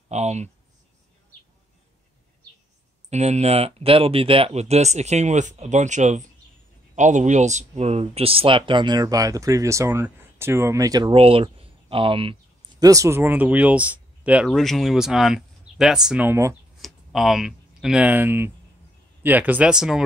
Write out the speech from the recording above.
And then that'll be that with this. It came with a bunch of, all the wheels were just slapped on there by the previous owner to make it a roller. This was one of the wheels that originally was on that Sonoma. And then, yeah, because that Sonoma